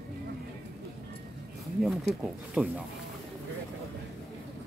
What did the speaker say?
タイヤも結構太いな。